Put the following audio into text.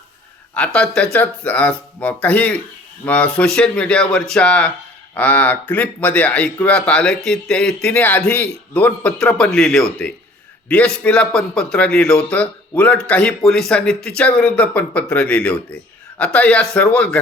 आता त्याच्यात काही सोशल मीडियावरच्या क्लिपमध्ये ऐकण्यात आलं की तिने आधी दोन पत्र पण लिहिले होते, DSPला पण पत्र लिहिलं होतं, उलट काही पोलिसांनी तिच्याविरुद्ध पण पत्र लिहिले होते. आता या सर्व.